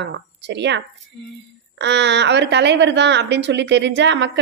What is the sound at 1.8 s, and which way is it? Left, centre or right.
A woman's voice, right.